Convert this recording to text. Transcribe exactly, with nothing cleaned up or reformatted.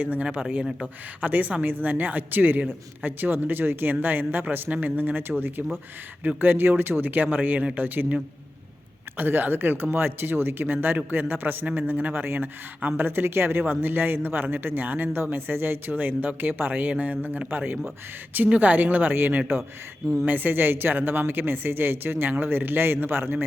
എന്നിങ്ങനെ പറയണം കേട്ടോ. അതേ സമയത്ത് തന്നെ അച്ചു വരികയാണ്. അച്ചു വന്നിട്ട് ചോദിക്കുക, എന്താ എന്താ പ്രശ്നം എന്നിങ്ങനെ ചോദിക്കുമ്പോൾ രുക്കുവാൻറ്റിയോട് ചോദിക്കാൻ പറയുകയാണ് കേട്ടോ ചിന്നു. അത് അത് കേൾക്കുമ്പോൾ അച്ചു ചോദിക്കും, എന്താ രുക്കു എന്താ പ്രശ്നം എന്നിങ്ങനെ പറയണം. അമ്പലത്തിലേക്ക് അവർ വന്നില്ല എന്ന് പറഞ്ഞിട്ട് ഞാനെന്തോ മെസ്സേജ് അയച്ചു, എന്തൊക്കെയോ പറയണ് എന്നിങ്ങനെ പറയുമ്പോൾ ചിന്നു കാര്യങ്ങൾ പറയണം കേട്ടോ. മെസ്സേജ് അയച്ചു, അനന്തമാമയ്ക്ക് മെസ്സേജ് അയച്ചു, ഞങ്ങൾ വരില്ല എന്ന് പറഞ്ഞ്.